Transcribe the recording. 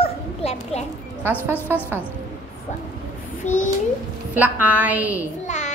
Clap clap. Fast, fast, fast, fast. Feel. Fly. Fly.